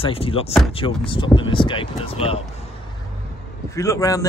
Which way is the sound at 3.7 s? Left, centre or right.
Centre.